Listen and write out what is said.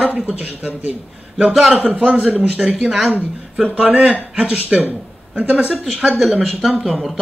تعرفني كنت شتمتني، لو تعرف ال fans اللي مشتركين عندي في القناة هتشتمه. انت ما سبتش حد الا ما شتمته يا مرتضى.